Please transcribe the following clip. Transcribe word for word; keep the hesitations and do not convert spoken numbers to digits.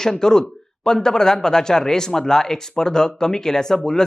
करून पंतप्रधान पदाच्या रेसमधला एक स्पर्धक कमी केल्याचं बोललं.